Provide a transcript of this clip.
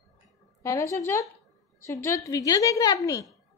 है ना सुखजोत? सुखजोत वीडियो देख रहा है अपनी।